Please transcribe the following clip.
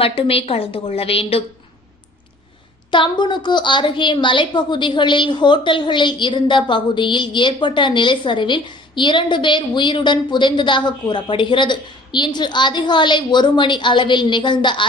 மட்டுமே கலந்து கொள்ள வேண்டும். தம்புனுக்கு அருகே மலைப்பகுதிகளில் ஹோட்டல்களில் இருந்த பகுதியில் ஏற்பட்ட நிலச்சரிவில் 2 பேர் உயிருடன் புதைந்ததாக கூறப்படுகிறது. இன்று அதிகாலை 1 மணி அளவில் நிகழ்ந்த